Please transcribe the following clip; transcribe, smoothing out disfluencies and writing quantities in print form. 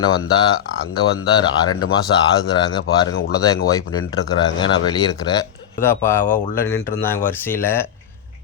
வந்தால் அங்கே வந்தால் 2 மாதம் ஆகுங்கிறாங்க. பாருங்கள், உள்ளே தான் எங்கள் ஒய்ஃப் நின்றுட்டுருக்குறாங்க. நான் வெளியே இருக்கிறேன். பாவம் உள்ளே நின்றுருந்தாங்க வரிசையில்.